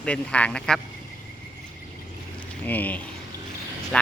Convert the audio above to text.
เดินทางนะครับ นี่